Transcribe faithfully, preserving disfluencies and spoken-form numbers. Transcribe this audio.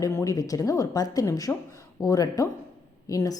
அப்படியே மூடி வச்சுடுங்க. ஒரு பத்து நிமிஷம் ஊறட்டும். இன்னும்.